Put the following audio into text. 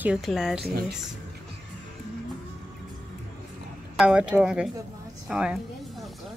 You, Clarice. Watu wangu. Haya.